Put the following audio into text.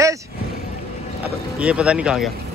अब ये पता नहीं कहाँ गया।